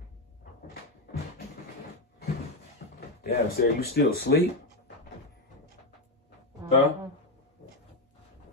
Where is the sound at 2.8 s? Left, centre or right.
Left.